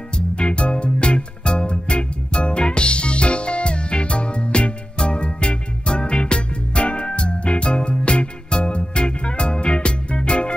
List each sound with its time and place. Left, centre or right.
0.4 s music: left